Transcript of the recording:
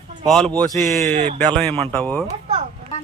పాలు పోసి బెల్లం ఏమంటావు?